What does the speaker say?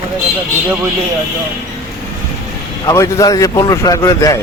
দূরে বইলে হয়তো। আবার তো জানি যে 1500 টাকা করে দেয়।